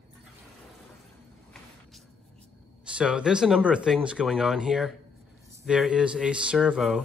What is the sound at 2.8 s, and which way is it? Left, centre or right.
Speech, centre.